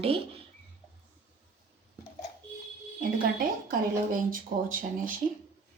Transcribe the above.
ఎందుకంటే కర్రీలో వేయించుకోవచ్చు అనేసి.